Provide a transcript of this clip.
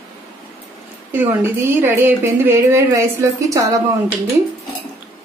ఇదిగోండి, ఇది రెడీ అయిపోయింది. వేడి వేడి రైస్లోకి చాలా బాగుంటుంది.